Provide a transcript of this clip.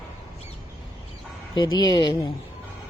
பெரிய.